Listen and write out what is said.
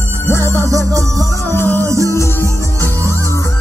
¿Qué pasó, compadre?